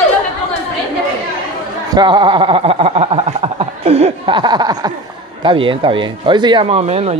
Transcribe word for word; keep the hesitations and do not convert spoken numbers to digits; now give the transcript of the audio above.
Yo me pongo enfrente. Está bien, está bien. Hoy sí ya más o menos.